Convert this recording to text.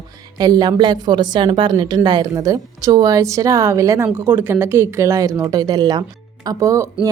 എല്ലാം black forest ആണ് പറഞ്ഞിട്ടുണ്ടായിരുന്നത്. ചൊവ്വാഴ്ച രാവിലെ നമുക്ക് കൊടുക്കേണ്ട കേക്കുകളായിരുന്നു കേട്ടോ ഇതെല്ലാം. അപ്പോൾ.